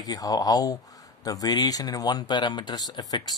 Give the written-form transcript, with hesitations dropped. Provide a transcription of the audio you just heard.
How the variation in one parameters affects.